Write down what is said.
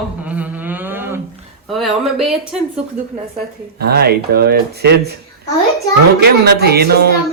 હવે અમે બે જ છે ને સુખ દુઃખના સાથી. હા, એ તો હવે છે જ. હવે હું કેમ નથી એનો.